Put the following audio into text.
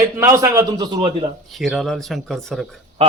नाव सांगा तुमचं सुरुवातीला. हिरालाल शंकर सरक. हा.